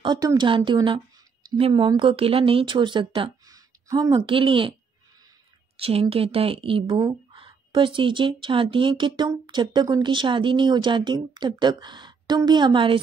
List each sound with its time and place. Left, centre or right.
0.0 s speech: centre
5.8 s speech: right